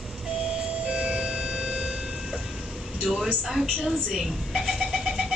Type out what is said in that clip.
Doors are closing.